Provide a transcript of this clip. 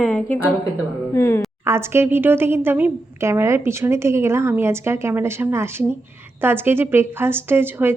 হ্যাঁ, কিন্তু আরো খেতে ভালো। আজকের ভিডিওতে কিন্তু আমি ক্যামেরার পিছনে থেকে গেলাম, আমি আজকে আর ক্যামেরার সামনে আসিনি। তো আজকে যে ব্রেকফাস্টে হয়েছে।